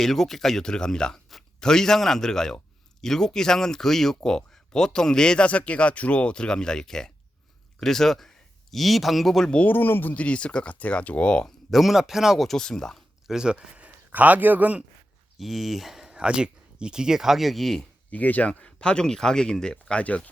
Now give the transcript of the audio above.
7개까지도 들어갑니다. 더 이상은 안 들어가요. 7개 이상은 거의 없고 보통 4, 5개가 주로 들어갑니다. 이렇게. 그래서 이 방법을 모르는 분들이 있을 것 같아 가지고 너무나 편하고 좋습니다. 그래서 가격은 아직 이 기계 가격이 이게 그냥 파종기 가격인데,